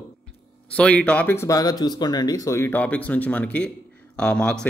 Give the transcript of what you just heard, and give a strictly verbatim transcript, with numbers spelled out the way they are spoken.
So ఈ topics బాగా చూసుకోండి. సో ఈ టాపిక్స్ నుంచి మనకి మార్క్స్.